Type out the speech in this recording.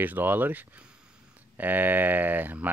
Dólares.